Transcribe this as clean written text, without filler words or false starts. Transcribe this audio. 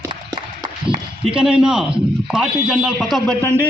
ఇకనైనా పార్టీ జెండాలు పక్కకు పెట్టండి.